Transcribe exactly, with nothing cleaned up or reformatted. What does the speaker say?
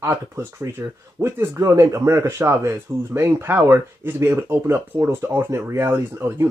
octopus creature with this girl named America Chavez, whose main power is to be able to open up portals to alternate realities and other universes.